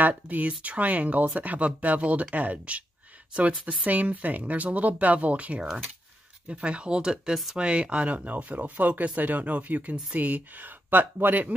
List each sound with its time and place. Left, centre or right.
0.0 s speech: right